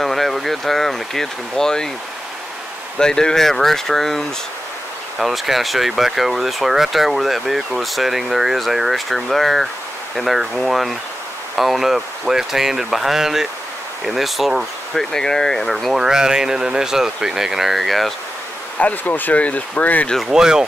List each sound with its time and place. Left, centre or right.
0.0 s speech: centre
3.0 s speech: centre
5.2 s speech: centre
15.1 s speech: centre
18.8 s speech: left
20.2 s speech: centre